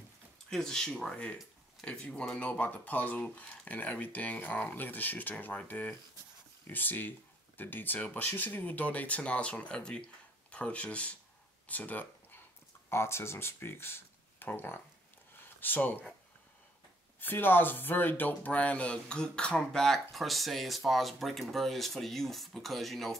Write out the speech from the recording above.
Here's the shoe right here. If you want to know about the puzzle and everything, look at the shoestrings right there. You see the detail. But Shoecity will donate $10 from every purchase to the Autism Speaks program. So, Fila's very dope brand, a good comeback per se as far as breaking barriers for the youth, because, you know,